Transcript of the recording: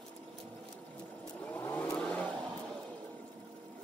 (no speech)